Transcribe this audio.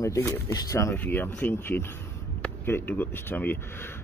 I'm going to dig it up this time of year. I'm thinking, get it dug up this time of year.